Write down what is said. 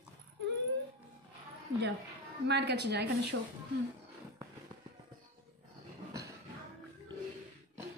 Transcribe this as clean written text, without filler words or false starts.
যা মায়ের কাছে যা, এখানে শো।